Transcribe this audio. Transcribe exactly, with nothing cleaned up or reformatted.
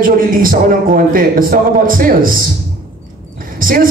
Release ako ng konti. Let's talk about sales. Sales.